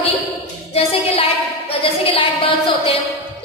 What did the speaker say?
जैसे कि light bulbs होते हैं।